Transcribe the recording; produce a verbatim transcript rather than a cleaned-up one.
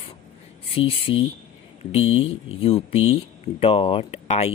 C C D U P dot I.